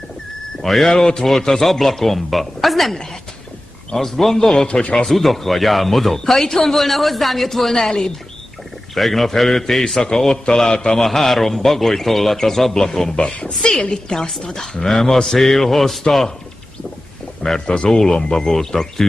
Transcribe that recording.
A jel ott volt az ablakomba. Az nem lehet. Azt gondolod, hogy hazudok vagy álmodok? Ha itthon volna, hozzám jött volna elébb. Tegnap előtt éjszaka ott találtam a három bagolytollat az ablakomba. Szél vitte azt oda. Nem a szél hozta, mert az ólomba voltak.